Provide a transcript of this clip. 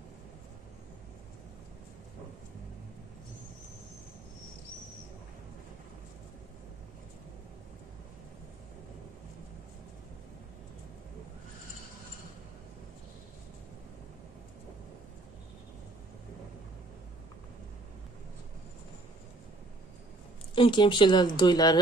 Încheiem și cel de-al doilea.